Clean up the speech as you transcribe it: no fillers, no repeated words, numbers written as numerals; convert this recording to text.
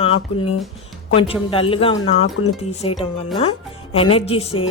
ఆకుల్ని, కొంచెం డల్గా ఉన్న ఆకుల్ని తీసేయటం వల్ల ఎనర్జీ.